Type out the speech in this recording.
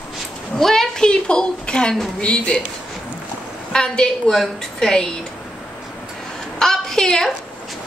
Where people can read it and it won't fade. Up here.